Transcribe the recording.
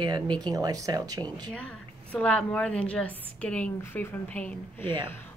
And making a lifestyle change. Yeah, it's a lot more than just getting free from pain. Yeah.